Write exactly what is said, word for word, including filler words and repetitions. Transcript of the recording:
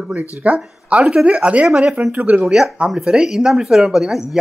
பண்ணி வச்சிருக்கேன். அடுத்தது அதே மாதிரியே ஃப்ரண்ட் லுக் இருக்கக்கூடிய ஆம்பிளிஃபையர். இந்த ஆம்பிளிஃபையர் பார்த்தீங்கன்னா.